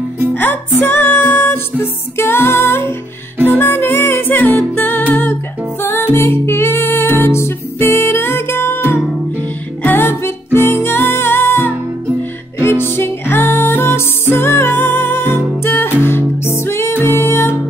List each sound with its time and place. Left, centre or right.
0.3 s music: left